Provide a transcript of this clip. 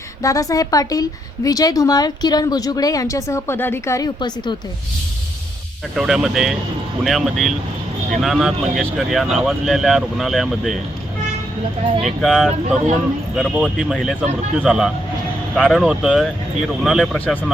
दादासाहेब पाटील, विजय धुमाळ, किरण बुजुगडे यांच्यासह पदाधिकारी उपस्थित होते. आठवड्यामध्ये पुण्यामधील दीनानाथ मंगेशकर या नावाजलेल्या रुग्णालयामध्ये एका तरुण गर्भवती महिलेचा मृत्यू झाला. कारण होतं की रुग्णालय प्रशासना.